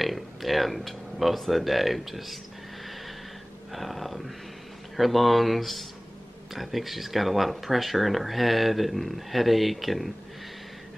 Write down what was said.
And most of the day, just her lungs. I think she's got a lot of pressure in her head and headache and